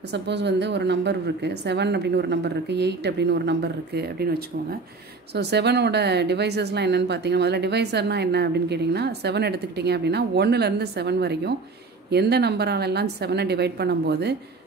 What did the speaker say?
Suppose வந்து ஒரு number இருக்குது, 7 அப்படின்னு ஒரு நம்பர் இருக்குது, 8 அப்படின்னு ஒரு நம்பர் இருக்குது அப்படின்னு வச்சுக்கோங்க. ஸோ 7ஓட டிவைசஸ்லாம் என்னென்னு பார்த்தீங்கன்னா, முதல்ல டிவைசர்னால் என்ன அப்படின்னு கேட்டிங்கன்னா, 7 எடுத்துக்கிட்டிங்க அப்படின்னா 1லேருந்து 7 வரைக்கும் எந்த நம்பராலெல்லாம் 7ஐ டிவைட் பண்ணும்போது